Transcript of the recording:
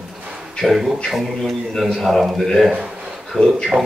결국 경륜 있는 사람들의 그